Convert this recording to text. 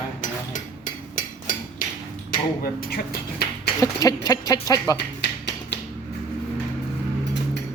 ปรุงแบบเช็ด เช็ด เช็ด เช็ด เช็ด เช็ดบ่